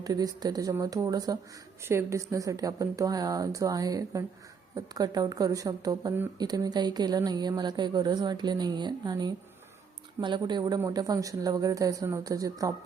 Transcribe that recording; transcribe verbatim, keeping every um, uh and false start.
दिसते, त्याच्यामुळे थोडंसं शेप दिसण्यासाठी आपण तो हा जो आहे पण कटआउट करू शकतो. पण इथे मी काही केलं नाही आहे, मला काही गरज वाटली नाही आहे आणि मला कुठे एवढं मोठ्या फंक्शनला वगैरे जायचं नव्हतं जे प्रॉपर.